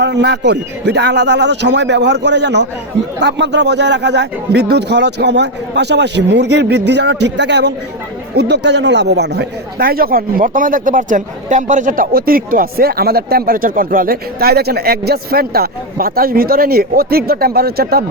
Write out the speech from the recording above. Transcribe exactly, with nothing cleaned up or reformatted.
না করি, দুইটা আলাদা আলাদা সময় ব্যবহার করে যেন তাপমাত্রা বজায় রাখা যায়, বিদ্যুৎ খরচ কম হয়, পাশাপাশি মুরগির বৃদ্ধি যেন ঠিক থাকে এবং উদ্যোক্তা যেন লাভবান হয়। তাই যখন বর্তমানে দেখতে পাচ্ছেন টেম্পারেচারটা অতিরিক্ত আছে আমাদের টেম্পারেচার কন্ট্রোলে, তাই দেখছেন অ্যাডজাস্ট ফ্যানটা বাতাস ভিতরে নিয়ে অতিরিক্ত টেম্পারেচারটা।